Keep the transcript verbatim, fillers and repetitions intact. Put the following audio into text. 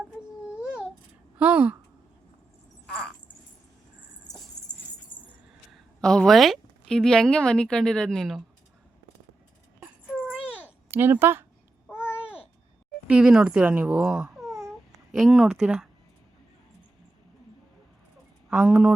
ಹಾಂ, ಅವೇ ಇದು ಹೆಂಗೆ ಮನಿಕೊಂಡಿರೋದು ನೀನು? ಏನಪ್ಪ, ಟಿ ವಿ ನೋಡ್ತೀರಾ ನೀವು? ಹೆಂಗೆ ನೋಡ್ತೀರಾ? ಹಂಗೆ ನೋಡಿ.